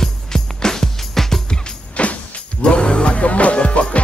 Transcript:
Rolling like a motherfucker.